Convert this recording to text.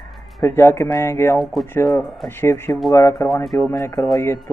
फिर जाके मैं गया हूँ, कुछ शेप शेप वगैरह करवानी थी, वो मैंने करवाई है। तो।